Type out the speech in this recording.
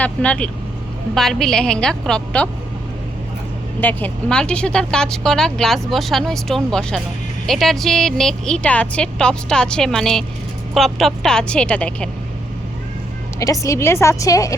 আপনার Barbie lehenga crop top, দেখেন multi সুতার কাজ করা, গ্লাস বসানো, স্টোন বসানো। এটার যে নেক ইটা আছে, টপসটা আছে, মানে ক্রপ টপটা আছে, এটা দেখেন, এটা স্লিভলেস আছে।